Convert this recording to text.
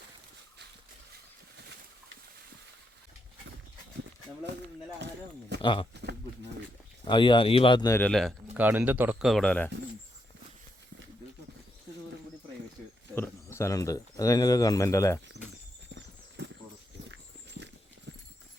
നമ്മളത് ഇന്നലെ ആന വന്നില്ല. ആ. ഇവിടുന്ന് വരില്ല. ഈ ഭാഗത്ത് നിന്ന് വരും അല്ലേ? കാടിന്റെ തുടക്കം ഇവിടെ അല്ലേ? ഇത് കുറച്ച് ദൂരം കൂടി പ്രൈവറ്റ് സ്ഥലമുണ്ട്. അത് കഴിഞ്ഞൊക്കെ ഗവൺമെൻറ് അല്ലേ? പുറത്ത്.